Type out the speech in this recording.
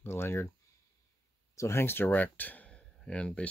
The lanyard. So it hangs direct, and basically.